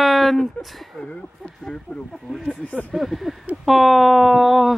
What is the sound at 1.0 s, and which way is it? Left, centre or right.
Speech, centre.